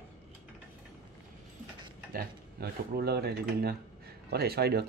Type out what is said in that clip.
Đây, rồi trục roller này thì mình có thể xoay được.